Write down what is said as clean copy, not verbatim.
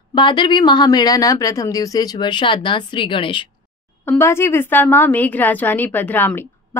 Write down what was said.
ભાદરવી મહામેળાના પ્રથમ દિવસે જ વરસાદના શ્રી ગણેશ. અંબાજી વિસ્તારમાં મેઘરાજાની પધરામણી.